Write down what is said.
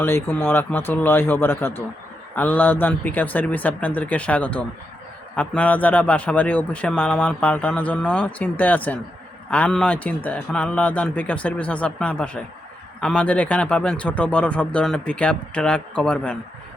আলাইকুম ওরহমতুল্লাহি ওবরাকাতু। আল্লাহ দান pick up service আপনাদেরকে স্বাগতম। আপনারা যারা বাসাবাড়ি, অফিসে মালামাল পাল্টানোর জন্য চিন্তায় আছেন, আর নয় চিন্তা, এখন আল্লাহ দান pick up service আছে আপনার পাশে। আমাদের এখানে পাবেন ছোট বড় সব ধরনের pick up, truck, cover van.